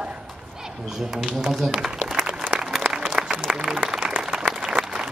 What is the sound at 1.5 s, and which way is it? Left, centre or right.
Speech, centre.